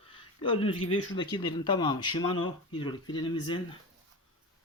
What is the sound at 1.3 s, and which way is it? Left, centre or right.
Speech, centre.